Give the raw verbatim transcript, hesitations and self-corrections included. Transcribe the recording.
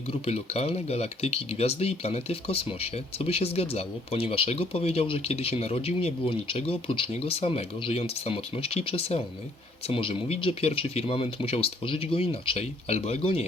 Grupy lokalne, galaktyki, gwiazdy i planety w kosmosie, co by się zgadzało, ponieważ Ego powiedział, że kiedy się narodził, nie było niczego oprócz niego samego, żyjąc w samotności przez eony, co może mówić, że pierwszy firmament musiał stworzyć go inaczej, albo Ego nie.